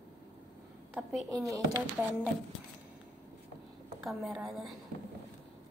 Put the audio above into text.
Tapi ini itu pendek kameranya.